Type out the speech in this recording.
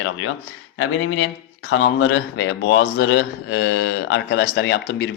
Alıyor. Yani benim yine kanalları ve boğazları arkadaşlar yaptığım bir